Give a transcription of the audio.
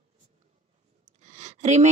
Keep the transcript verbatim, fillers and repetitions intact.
Remain.